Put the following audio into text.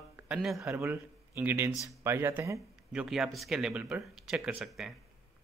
अन्य herbal ingredients पाए जाते हैं जो कि आप इसके लेबल पर चेक कर सकते हैं।